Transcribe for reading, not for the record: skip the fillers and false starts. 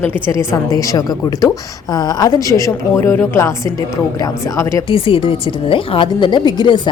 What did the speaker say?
നിങ്ങൾക്ക് ചെറിയ സന്ദേശമൊക്കെ കൊടുത്തു. അതിനുശേഷം ഓരോരോ ക്ലാസ്സിന്റെ പ്രോഗ്രാംസ് അവർ പ്രാക്ടീസ് ചെയ്ത് വെച്ചിരുന്നത്. ആദ്യം തന്നെ ബിഗിനേഴ്സ്.